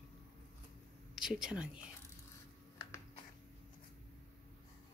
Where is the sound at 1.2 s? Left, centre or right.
Centre.